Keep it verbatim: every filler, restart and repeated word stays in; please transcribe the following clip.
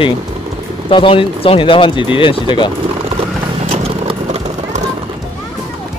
赵中中庭再换弟弟练习这个。